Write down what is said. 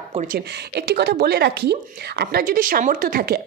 করেছেন। একটি কথা বলে রাখি, আপনার যদি সামর্থ্য থাকে।